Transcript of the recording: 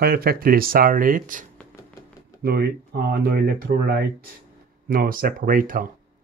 Perfectly solid, no electrolyte, no separator.